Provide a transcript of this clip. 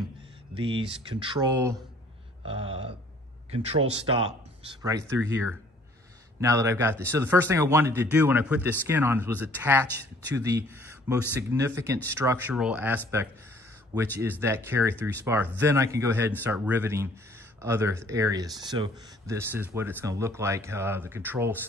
These control stops right through here. Now that I've got this. So the first thing I wanted to do when I put this skin on was attach to the most significant structural aspect, which is that carry through spar. Then I can go ahead and start riveting other areas. So this is what it's going to look like. The control